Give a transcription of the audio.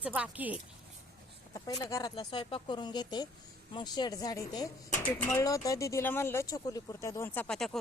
बाकी आहे. आता पहिलं घरातला स्वयंपाक करून घेते, मग शेड झाडीते. पीठ मळलं होतं, दीदीला म्हणलं छकुलीपुरत्या दोन चपात्या करून.